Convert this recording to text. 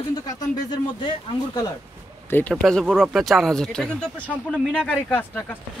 কিন্তু কাতান বেজের মধ্যে আঙ্গুর কালার। তো এটার প্রাইস পড়বে আপনার 4000 টাকা। এটা কিন্তু আপনার সম্পূর্ণ মিনাকারি কাজটা।